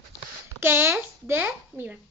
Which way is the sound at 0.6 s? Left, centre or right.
Right.